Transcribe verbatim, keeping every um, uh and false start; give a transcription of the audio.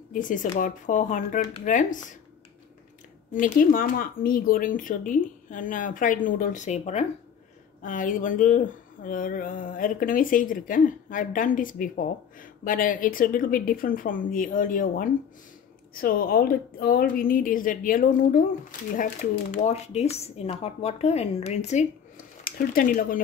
This is about four hundred grams. இன்றைக்கி மாமா me கோரிங் சொல்லி நான் ஃப்ரைட் நூடுல்ஸ் செய்ய போகிறேன். இது வந்து ஏற்கனவே செய்திருக்கேன். I've done this before, but uh, it's a little bit different from the earlier one. So all the all we need is that yellow noodle. You have to wash this in a hot water and rinse it. சுடு தண்ணியில் கொஞ்சம்.